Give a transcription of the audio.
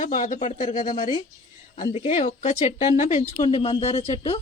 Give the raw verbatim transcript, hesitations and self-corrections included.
బాధపడతారు కదా మరి. అందుకే ఒక్క చెట్టు అన్నా పెంచుకోండి మందార చెట్టు.